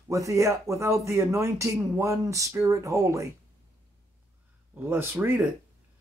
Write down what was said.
Without the anointing one Spirit holy. Well, let's read it.